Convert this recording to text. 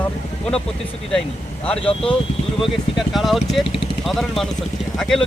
হবে, কোনো প্রতিশ্রুতি দেয়নি। আর যত দুর্ভোগের শিকার কারা হচ্ছে, সাধারণ মানুষ হচ্ছে।